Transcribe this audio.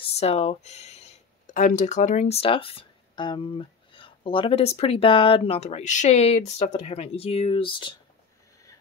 So I'm decluttering stuff. A lot of it is pretty bad, not the right shade, stuff that I haven't used.